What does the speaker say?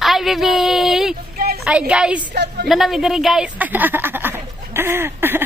Ay, baby! Ay, guys! Nanami diri, guys.